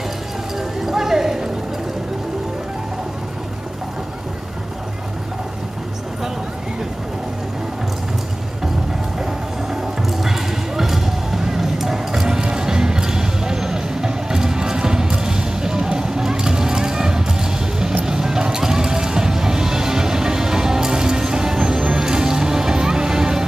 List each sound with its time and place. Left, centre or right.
0.8 s clip-clop: centre
10.2 s clip-clop: centre
18.0 s music: centre